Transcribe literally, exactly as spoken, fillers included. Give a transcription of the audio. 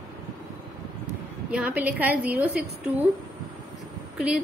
यहाँ पे लिखा है zero six two.